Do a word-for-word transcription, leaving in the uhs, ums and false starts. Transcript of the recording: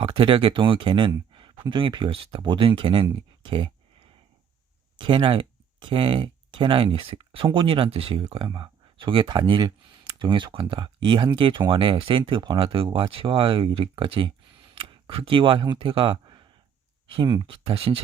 박테리아 계통의 개는 품종에 비유할 수 있다. 모든 개는 개, cani, ca, caninus, 송곳니란 뜻일 거야 아마. 속의 단일 종에 속한다. 이 한 개의 종 안에 세인트 버나드와 치와와에 이르기까지 크기와 형태가 힘, 기타 신체.